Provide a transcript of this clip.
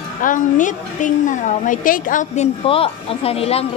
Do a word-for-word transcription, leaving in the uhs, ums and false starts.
Ang neat tingnan. Oh, may take out din po ang kanilang.